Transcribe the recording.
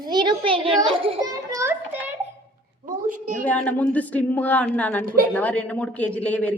నువ్వేమన్నా ముందు స్లిమ్గా ఉన్నాను అనుకుంటున్నావా? 2-3 కేజీలే.